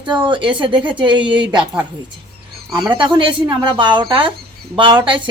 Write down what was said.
তো এসে দেখেছে এই এই ব্যাপার হয়েছে। আমরা তখন এসিনি, আমরা 12টায়।